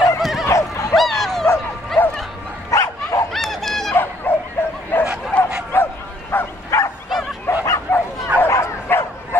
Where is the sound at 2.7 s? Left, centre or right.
Left.